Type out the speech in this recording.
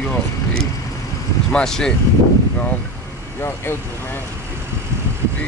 York, B. It's my shit, you know. Young Iltra, man.